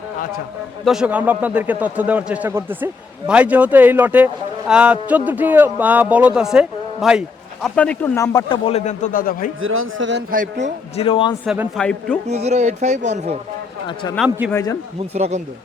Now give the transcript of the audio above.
আচ্ছা দর্শক, আমরা আপনাদেরকে তথ্য দেওয়ার চেষ্টা করতেছি। ভাই যেহেতু এই লটে 14টি বলদ আছে, ভাই আপনার একটু নাম্বারটা বলে দেন তো দাদা ভাই। 01752 01752 208514। আচ্ছা, নাম কি ভাইজান? মনসুরা কন্দ।